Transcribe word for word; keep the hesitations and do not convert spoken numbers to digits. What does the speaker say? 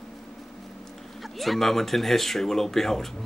It's a moment in history we'll all behold.